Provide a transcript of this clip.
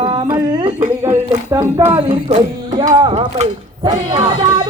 கிளிகள் நித்தம் காதிர் கொய்யாமல்.